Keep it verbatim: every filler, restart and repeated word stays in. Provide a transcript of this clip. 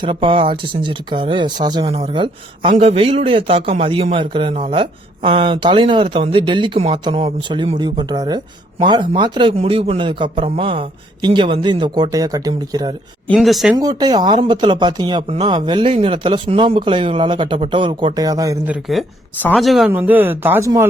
சிறப்பாக ஆட்சி செஞ்சிருக்காரு ஷாஜகான் அவர்கள். அங்கே வெயிலுடைய தாக்கம் அதிகமாக இருக்கிறதுனால ஆஹ், தலைநகரத்தை வந்து டெல்லிக்கு மாற்றணும் அப்படின்னு சொல்லி முடிவு பண்ணுறாரு. மா மாத்துறதுக்கு முடிவு பண்ணதுக்கு அப்புறமா இங்கே வந்து இந்த கோட்டையை கட்டி முடிக்கிறாரு. இந்த செங்கோட்டை ஆரம்பத்தில் பார்த்தீங்க அப்படின்னா வெள்ளை நிறத்தில் சுண்ணாம்பு கலவைகளால் கட்டப்பட்ட ஒரு கோட்டையாக தான் இருந்திருக்கு. ஷாஜகான் வந்து தாஜ்மஹால்.